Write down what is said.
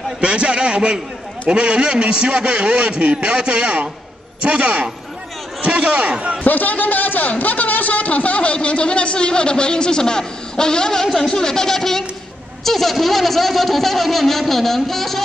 等一下，那我们有院民希望跟你问问题，不要这样。处长，处长，我先跟大家讲，他刚刚说土方回填，昨天在市议会的回应是什么？我原文转述给大家听。记者提问的时候说土方回填有没有可能？他说。